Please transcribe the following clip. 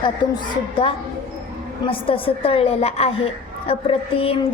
आतून सुद्धा मस्त असं तळलेलं आहे. अप्रतिम.